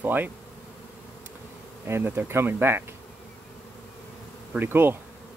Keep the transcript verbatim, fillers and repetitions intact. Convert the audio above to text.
Flight and that they're coming back. Pretty cool.